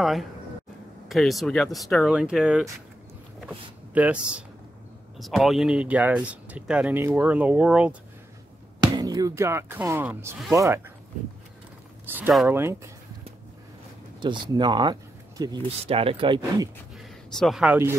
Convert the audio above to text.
Hi. Okay, so we got the Starlink out. This is all you need, guys. Take that anywhere in the world and you got comms. But Starlink does not give you a static IP. So how do you